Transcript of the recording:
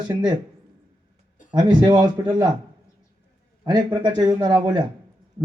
शिंदे आम्ही सेवा हॉस्पिटलला अनेक प्रकारच्या योजना राबवल्या.